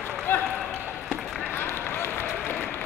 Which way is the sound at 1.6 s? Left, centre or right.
Left.